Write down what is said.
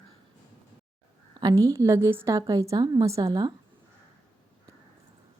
आणि लगेच टाकायचा मसाला.